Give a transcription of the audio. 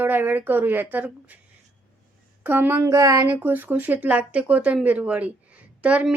एवढा वेळ करूया. तर खमंग आणि खुसखुशीत लागते कोथिंबीर वडी. तर मी.